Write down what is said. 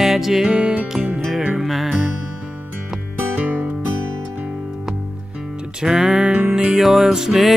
Magic in her mind to turn the oil slick.